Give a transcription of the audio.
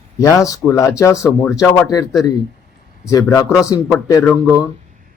ह्या स्कुलाच्या समोरच्या वाटेर तरी झेब्रा क्रॉसिंग पट्टे रंगोवन.